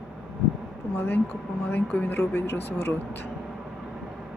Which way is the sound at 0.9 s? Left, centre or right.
Left.